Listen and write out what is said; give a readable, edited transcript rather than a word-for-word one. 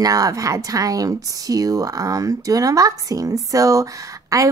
Now I've had time to do an unboxing. So I